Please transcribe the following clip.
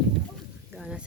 Gana.